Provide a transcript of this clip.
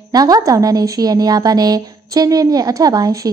နာဂတောင်တန်းတွေရှိတဲ့နေရာဘက်နဲ့ချင်းတွင်းမြစ်အထက်ပိုင်းရှိ